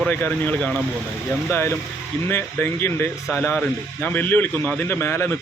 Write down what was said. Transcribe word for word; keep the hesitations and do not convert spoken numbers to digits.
കാര്യം നിങ്ങൾ കാണാൻ പോകുന്നത്. എന്തായാലും ഇന്ന് ഡെങ്കിയുണ്ട്, സലാറുണ്ട്. ഞാൻ വെല്ലുവിളിക്കുന്നു, അതിന്റെ മേലെ.